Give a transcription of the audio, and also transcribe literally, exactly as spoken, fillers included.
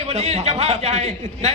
วันนี้เจ้าภาพใหญ่ใน